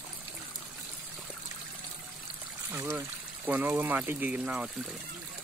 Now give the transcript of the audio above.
कोनो वो माटी गिर ना होती तो।